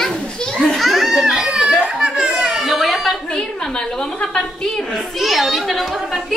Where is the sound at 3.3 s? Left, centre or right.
Centre.